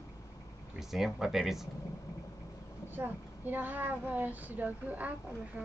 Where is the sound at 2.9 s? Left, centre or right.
Right.